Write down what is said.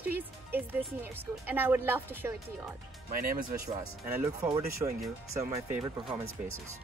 Is the senior school, and I would love to show it to you all. My name is Vishwas, and I look forward to showing you some of my favorite performance spaces.